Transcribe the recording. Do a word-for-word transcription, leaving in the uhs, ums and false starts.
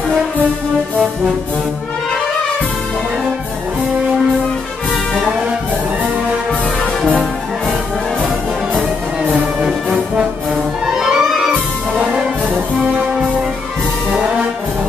(no speech)